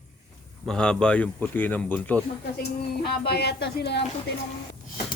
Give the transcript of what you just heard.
Mahaba yung puti ng buntot. Magkasing haba yata sila ng puti nung.